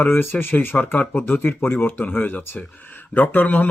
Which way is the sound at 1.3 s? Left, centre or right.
Left.